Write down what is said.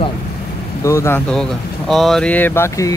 दो दांत होगा। और ये बाकी।